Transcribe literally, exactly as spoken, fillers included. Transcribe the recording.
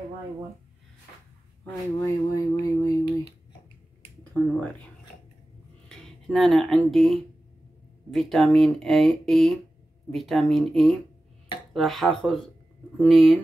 واي واي واي واي واي واي واي واي، don't worry. هنا أنا عندي فيتامين A E، فيتامين E، راح اخذ اثنين.